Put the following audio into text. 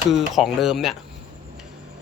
คือของเดิมเนี่ย